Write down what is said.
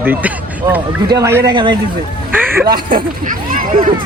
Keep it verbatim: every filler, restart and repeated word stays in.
ও দুটা ভাইয়ে দেখা যাইতেছে।